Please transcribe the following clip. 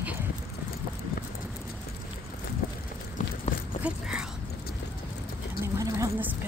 Good girl. And they went around this building.